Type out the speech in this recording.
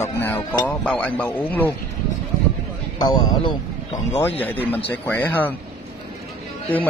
Nào có bao ăn bao uống luôn, bao ở luôn, trọn gói như vậy thì mình sẽ khỏe hơn. Chứ.